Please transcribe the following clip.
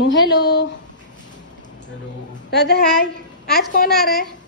Hello. Hello. राजा हाय। आज कौन आ रहा है?